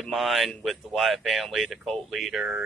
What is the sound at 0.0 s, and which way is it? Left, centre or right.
Speech, centre.